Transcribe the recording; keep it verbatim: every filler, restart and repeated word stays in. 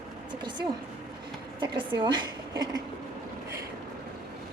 Це красиво? Це красиво.